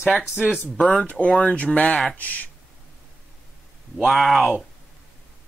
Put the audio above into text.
Texas Burnt Orange Match. Wow.